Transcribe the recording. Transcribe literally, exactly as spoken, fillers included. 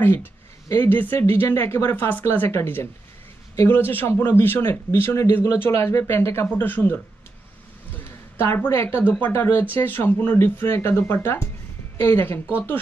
Hit. এই ড্রেসের ডিজাইনটা একেবারে ফার্স্ট ক্লাস একটা ডিজাইন। এগুলো হচ্ছে সম্পূর্ণ বিশনের, বিশনের ড্রেসগুলো চলে আসবে। প্যান্টের কাপড়টা সুন্দর। তারপরে একটা দোপাট্টা রয়েছে, সম্পূর্ণ ডিফারেন্ট একটা দোপাট্টা। এই দেখেন কত।